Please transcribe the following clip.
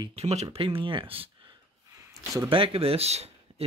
Too much of a pain in the ass. So the back of this